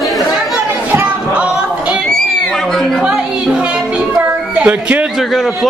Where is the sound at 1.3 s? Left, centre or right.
Centre.